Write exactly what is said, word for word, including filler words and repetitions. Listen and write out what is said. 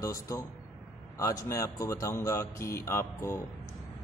दोस्तों, आज मैं आपको बताऊंगा कि आपको।